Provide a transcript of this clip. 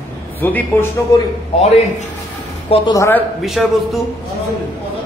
যদি প্রশ্ন করি ওয়ারেন্ট কত ধারার বিষয়বস্তু?